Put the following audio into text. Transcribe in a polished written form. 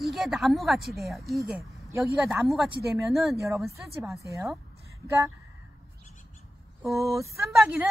이게 나무같이 돼요. 이게 여기가 나무같이 되면은 여러분 쓰지 마세요. 그러니까 씀바귀는.